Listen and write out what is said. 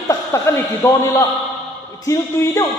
Tak tak ani ti dawn ila, thil tui deuh.